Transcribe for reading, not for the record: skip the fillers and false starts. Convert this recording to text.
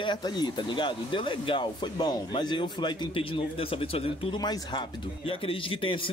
Certo ali, tá ligado? Deu legal, foi bom, mas aí eu fui lá e tentei de novo, dessa vez fazendo tudo mais rápido. E acredito que tenha sido